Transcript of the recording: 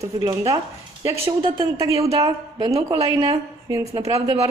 To wygląda. Jak się uda ta giełda, będą kolejne, więc naprawdę bardzo.